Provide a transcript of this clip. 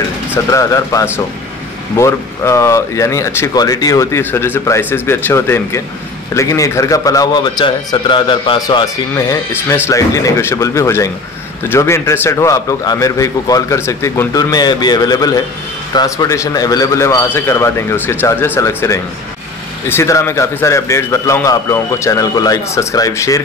17,500। Bore यानी अच्छी quality होती है, इस वजह से प्राइसेस भी अच्छे होते हैं इनके। लेकिन ये घर का पला हुआ बच्चा है, 17,500 आस्किंग में है, इसमें स्लाइटली नेगोशिएबल भी हो जाएंगे। तो जो भी इंटरेस्टेड हो आप लोग आमिर भाई को कॉल कर सकते हैं। गुंटूर में भी अवेलेबल है, ट्रांसपोर्टेशन अवेलेबल है, वहाँ से करवा देंगे, उसके चार्जेस अलग से रहेंगे। इसी तरह मैं काफ़ी सारे अपडेट्स बतलाऊंगा आप लोगों को। चैनल को like, subscribe, share.